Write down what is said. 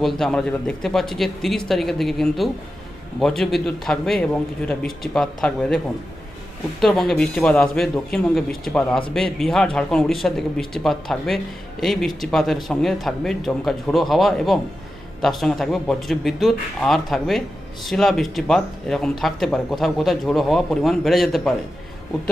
বলতে আমরা যেটা দেখতে পাচ্ছি যে 30 তারিখের দিকে কিন্তু বজ্রবিদ্যুৎ থাকবে এবং কিছুটা বৃষ্টিপাত থাকবে। দেখুন, উত্তরবঙ্গে বৃষ্টিপাত আসবে, দক্ষিণবঙ্গে বৃষ্টিপাত আসবে, বিহার, ঝাড়খণ্ড, উড়িষ্যার দিকে বৃষ্টিপাত থাকবে। এই বৃষ্টিপাতের সঙ্গে থাকবে জমকা ঝোড়ো হাওয়া এবং তার সঙ্গে থাকবে বজ্রবিদ্যুৎ, আর থাকবে শিলা বৃষ্টিপাত, এরকম থাকতে পারে। কোথাও কোথাও ঝোড়ো হাওয়া পরিমাণ বেড়ে যেতে পারে। উত্তর।